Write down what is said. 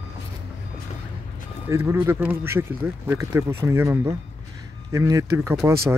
AdBlue depomuz bu şekilde. Yakıt deposunun yanında. Emniyetli bir kapağa sahip.